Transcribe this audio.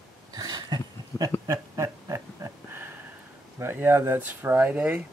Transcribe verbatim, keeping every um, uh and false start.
But yeah, that's Friday.